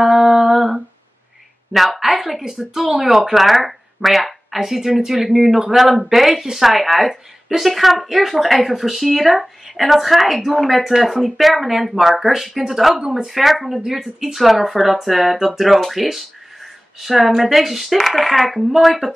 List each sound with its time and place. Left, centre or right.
0.0 s humming: centre
1.7 s a woman's voice: centre
2.4 s speech: right
2.8 s speech: centre